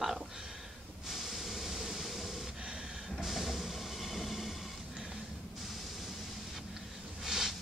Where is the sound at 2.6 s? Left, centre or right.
Centre.